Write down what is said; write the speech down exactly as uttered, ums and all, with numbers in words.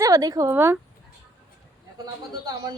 যাবা দেখো বাবা। এখন আপাতত আমার।